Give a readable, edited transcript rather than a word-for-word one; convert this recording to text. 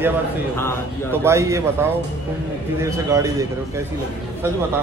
से ही हो? हाँ। तो भाई ये बताओ, तुम इतनी देर से गाड़ी देख रहे हो, कैसी लगी है? सच बता।